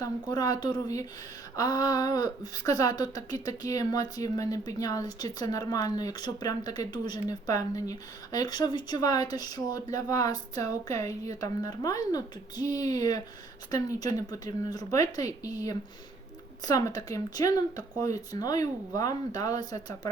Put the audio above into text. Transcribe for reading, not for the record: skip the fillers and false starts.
Там кураторові, а сказати, такі емоції в мене піднялись, чи це нормально, якщо прям таки дуже не впевнені. А якщо відчуваєте, що для вас це окей, там нормально, тоді з тим нічого не потрібно зробити, і саме таким чином, такою ціною вам далася ця.